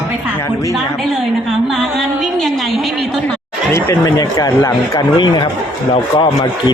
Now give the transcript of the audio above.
ไปฝากคนที่บ้านได้เลยนะคะ มางานวิ่งยังไงให้มีต้นไม้ นี่เป็นบรรยากาศหลังการวิ่งนะครับ เราก็มากิน